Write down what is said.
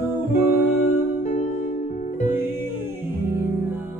One we love.